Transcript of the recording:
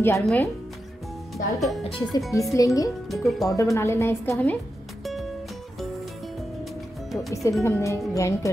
Jar में डालकर अच्छे से पीस लेंगे, बिल्कुल पाउडर बना लेना है इसका हमें। तो इसे भी हमने ग्राइंड कर।